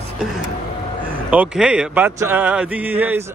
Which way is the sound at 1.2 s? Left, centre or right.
Centre.